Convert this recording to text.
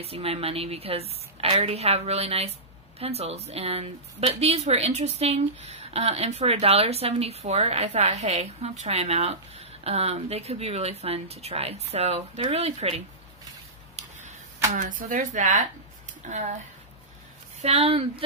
Wasting my money because I already have really nice pencils, but these were interesting, and for $1.74 I thought, hey, I'll try them out. They could be really fun to try, so they're really pretty. So there's that. Found